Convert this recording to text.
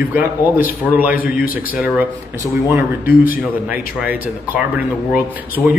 You've got all this fertilizer use, etc. And so we want to reduce, the nitrites and the carbon in the world. So what